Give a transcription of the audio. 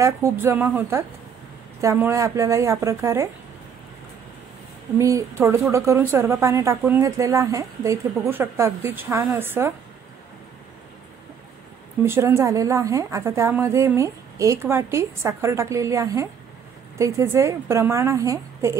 खूप जमा होतात, त्यामुळे आपल्याला या प्रकारे मी थोडं थोडं करून सर्व पाणी टाकून घेतलेलं आहे. तर इथे बघू शकता अगदी छान असं मिश्रण झालेलं आहे. आता त्यामध्ये मी 1 वाटी साखर टाकलेली आहे. तर इथे जे प्रमाण आहे ते.